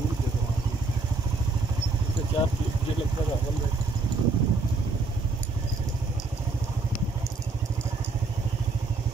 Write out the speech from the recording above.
4 چار لگا۔